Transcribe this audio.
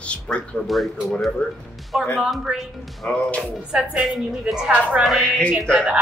Sprinkler break or whatever. Or mom brain sets in and you leave the tap running and then